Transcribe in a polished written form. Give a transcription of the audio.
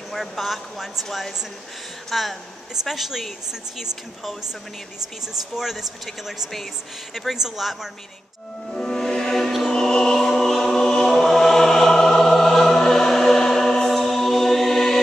Where Bach once was, and especially since he's composed so many of these pieces for this particular space, it brings a lot more meaning.